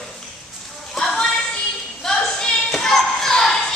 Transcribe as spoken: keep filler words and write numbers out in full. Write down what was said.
I want to see motion. I wanna see.